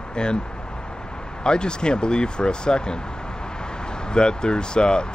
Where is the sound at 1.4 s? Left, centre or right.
Left.